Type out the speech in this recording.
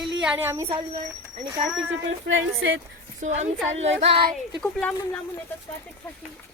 आणि आम्ही चाललोय आणि कार्तिकचे पण फ्रेंड्स आहेत. सो आम्ही चाललोय, बाय. ते खूप लांबून लांबून येतात कार्तिकसाठी.